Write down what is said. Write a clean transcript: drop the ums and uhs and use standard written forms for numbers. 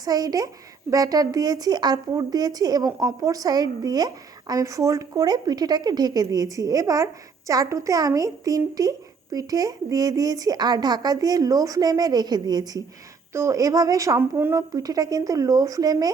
সাইডে ব্যাটার দিয়েছি আর পুর দিয়েছি এবং অপর সাইড দিয়ে আমি ফোল্ড করে পিঠেটাকে ঢেকে দিয়েছি। এবার চাটুতে আমি 3টি পিঠে দিয়ে দিয়েছি আর ঢাকা দিয়ে লো ফ্লেমে রেখে দিয়েছি। তো এভাবে সম্পূর্ণ পিঠেটা কিন্তু লো ফ্লেমে।